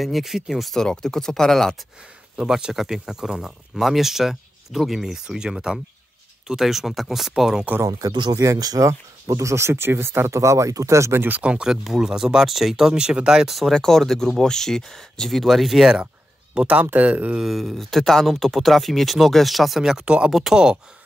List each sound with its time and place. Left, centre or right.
0.0 s speech: centre
0.7 s speech: centre
2.3 s speech: centre
8.4 s speech: right
11.1 s speech: right
11.4 s speech: right
11.7 s speech: centre
16.6 s speech: right
16.9 s speech: right
17.4 s speech: centre
19.8 s speech: centre